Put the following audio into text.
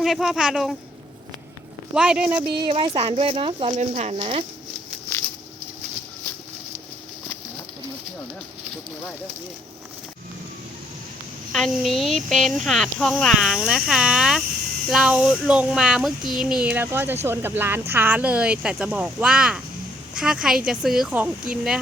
ให้พ่อพาลง ไหว้ด้วยนะบีไหว้สารด้วยเนาะตอนเดินผ่านนะ ครับผมมาเที่ยวนะยกมือไหว้เด้อพี่ อันนี้เป็นหาดทองหลางนะคะ เราลงมาเมื่อกี้นี้แล้วก็จะชนกับร้านค้าเลย แต่จะบอกว่าถ้าใครจะซื้อของกินนะคะ